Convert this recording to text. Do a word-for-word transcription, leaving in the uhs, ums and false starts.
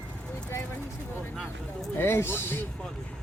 ওই ড্রাইভার হিসেবে ওরে নিয়োগ দেওয়া। এই।